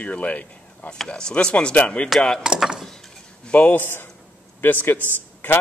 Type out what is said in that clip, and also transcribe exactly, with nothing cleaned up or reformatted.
Your leg off of that. So this one's done. We've got both biscuits cut.